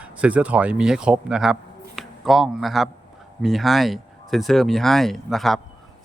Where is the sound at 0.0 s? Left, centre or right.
Centre.